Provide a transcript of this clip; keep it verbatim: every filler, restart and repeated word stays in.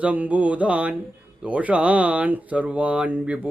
സംഭൂതാൻ ദോഷാൻ സർവാൻ. വിപു.